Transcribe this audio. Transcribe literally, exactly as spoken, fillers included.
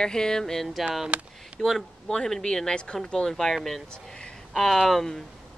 Him, and um, you want to want him to be in a nice, comfortable environment. Um,